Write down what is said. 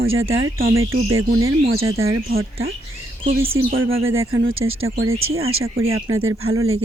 মজাদার টমেটো বেগুনের মজাদার ভর্তা। খুবই সিম্পলভাবে দেখানোর চেষ্টা করেছি, আশা করি আপনাদের ভালো লেগে।